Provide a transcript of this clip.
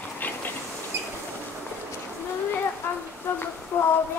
Nu är Anton och Fabian.